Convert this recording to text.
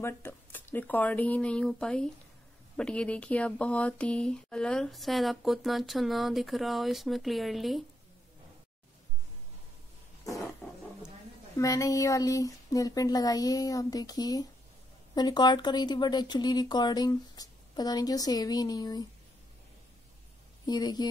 But record ही नहीं हो पाई। But ये देखिए आप, बहुत ही कलर शायद आपको उतना अच्छा ना दिख रहा हो इसमें क्लियरली। मैंने ये वाली नेल पेंट लगाई है, आप देखिए। मैं रिकॉर्ड कर रही थी but actually recording पता नहीं क्यों सेव ही नहीं हुई। ये देखिए।